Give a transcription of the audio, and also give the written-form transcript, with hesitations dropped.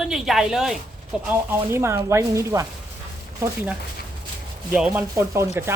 ต้นใหญ่ๆเลยกบเอาอันนี้มาไว้ตรงนี้ดีกว่า โทษทีนะ เดี๋ยวมันปนๆกับเจ้า